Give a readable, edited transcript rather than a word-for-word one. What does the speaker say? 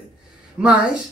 Mas